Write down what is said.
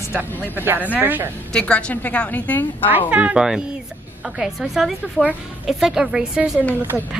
Definitely put that in there. For sure. Did Gretchen pick out anything? I found these. Okay, so I saw these before. It's like erasers and they look like